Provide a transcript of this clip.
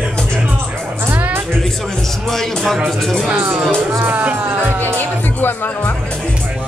Extra meine Schuhe eingepackt, das Training ist. Wir Hebefiguren machen, wa?